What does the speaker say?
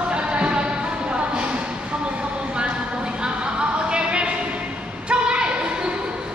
เข้ามุม เข้ามุมมา เอา โอเค โอเค ชกได้